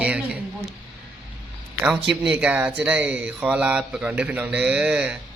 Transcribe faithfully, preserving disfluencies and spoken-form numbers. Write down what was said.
โอเค เอาคลิปนี้ก็จะได้ขอลาไปก่อนเด้อพี่น้องเด้อ.